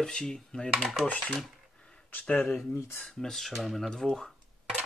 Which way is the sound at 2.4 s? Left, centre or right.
Centre.